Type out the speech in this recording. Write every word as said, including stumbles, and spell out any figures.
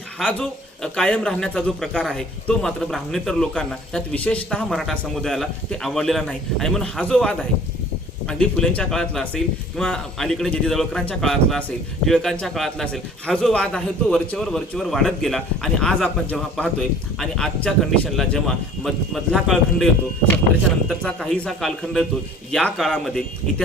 हा जो कायम राहण्याचा जो प्रकार आहे तो मात्र ब्राह्मणेतर लोकांना, त्यात विशेषतः मराठा समुदायाला ते आवडलेला नाही. आणि म्हणून हा जो वाद आहे, अगदी फुलेंच्या काळातला असेल किंवा अलीकडे जे जे जवळकरांच्या काळातला असेल, टिळकांच्या काळातला असेल, हा जो वाद आहे तो वरचेवर वरचेवर वाढत गेला. आणि आज आपण जेव्हा पाहतोय आणि आजच्या कंडिशनला जेव्हा मध मधला कालखंड येतो, स्वातंत्र्याच्या नंतरचा काहीसा कालखंड येतो, या काळामध्ये इतिहास.